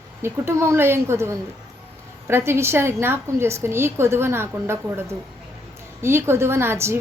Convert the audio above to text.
నీ కుటుంబంలో ఏం కొదువ ఉంది? ప్రతి విషయాన్ని జ్ఞాపకం చేసుకుని ఈ కొదువ నాకు ఉండకూడదు, ఈ కొదువ నా జీవితం.